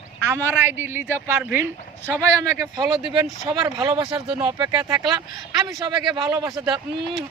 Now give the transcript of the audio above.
আমার আইডি লিজা পারভিন, সবাই আমাকে ফলো দিবেন। সবার ভালোবাসার জন্য অপেক্ষায় থাকলাম। আমি সবাইকে ভালোবাসা।